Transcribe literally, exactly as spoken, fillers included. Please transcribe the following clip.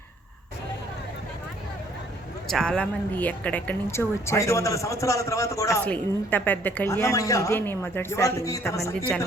చాలామంది ఎక్కడెక్కడి నుంచో వచ్చారు. ఐదు వందల సంవత్సరాల తర్వాత కూడా అసలు ఇంత పెద్ద కళ్యాణం ఇదే నేను మొదటిసారి ఇంతమంది జనం.